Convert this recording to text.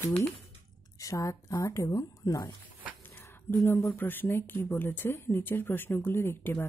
2, 7, 8 এবং 9। 2 নম্বর প্রশ্নে কি বলেছে? নিচের প্রশ্নগুলির একটি।